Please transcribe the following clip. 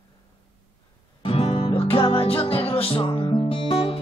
Los caballos negros son.